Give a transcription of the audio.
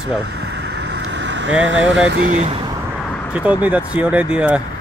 Well. And she told me that she already